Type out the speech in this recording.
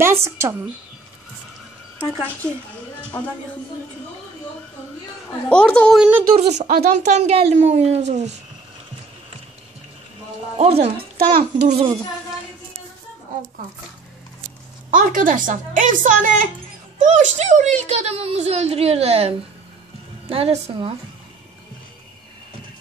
Ben sıkacağım. Ha kanki. Adam yakında çünkü. Orada oyunu durdur. Adam tam geldi mi oyunu durdur. Oradan. Tamam, durdurdum. Al kanka. Arkadaşlar efsane başlıyor, ilk adamımızı öldürüyorum. Neredesin lan?